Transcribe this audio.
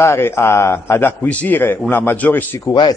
Ad acquisire una maggiore sicurezza.